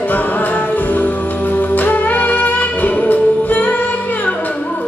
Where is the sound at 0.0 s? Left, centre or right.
Left.